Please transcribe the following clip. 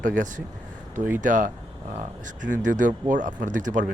গেছে। তো এইটা স্ক্রিনে দিয়ে দেওয়ার পর আপনারা দেখতে পারবেন।